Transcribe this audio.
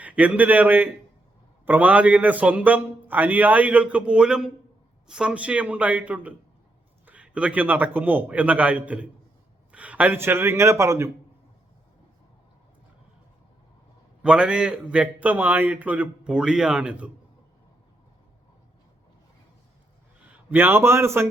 എന്തിനേറെ പ്രവാചകന്റെ സ്വന്തം അനുയായികൾക്ക് പോലും സംശയമുണ്ടായിട്ടുണ്ട്, ഇതൊക്കെ നടക്കുമോ എന്ന കാര്യത്തിൽ. അതിൽ ചിലരിങ്ങനെ പറഞ്ഞു, വളരെ വ്യക്തമായിട്ടുള്ളൊരു പൊളിയാണിത്. വ്യാപാര